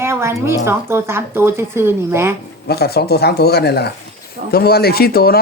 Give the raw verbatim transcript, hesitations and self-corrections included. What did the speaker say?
วันมีสองตัวสามตัวซื่อๆนี่แหม มันก็สองตัวสามตัวกันนี่แหละสมมติว่าเลขสี่ตัวเนาะ